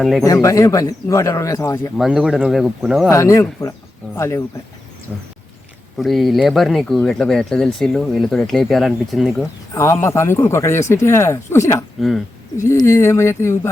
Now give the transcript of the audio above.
లేకుండా ఏం పని నువ్వు అంటే సమస్య. మందు కూడా నువ్వే గుప్పుకున్నావు? నేను కూడా వాళ్ళే రూపాయి. ఇప్పుడు ఈ లేబర్ నీకు ఎట్లా ఎట్లా తెలిసిల్లు? వీళ్ళతో ఎట్లా అయిపోయాలనిపించింది నీకు? మా స్వామి కొడుకు అక్కడ చేస్తుంటే చూసిన. చూసి ఏమైతే.